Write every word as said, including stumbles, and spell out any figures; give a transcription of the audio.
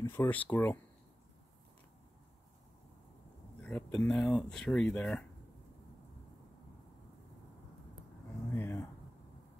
For a squirrel. They're up in that tree there. Oh yeah.